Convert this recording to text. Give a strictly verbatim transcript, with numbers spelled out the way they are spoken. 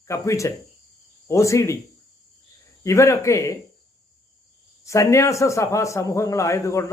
Capuchin, O C D ഇവരൊക്കെ സന്യാസ സഭാ സമൂഹങ്ങളായതുകൊണ്ട്.